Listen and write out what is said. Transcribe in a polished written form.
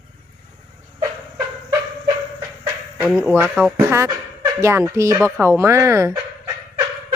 หนอัวเขาคัก ย้านพี่บ่เข้ามา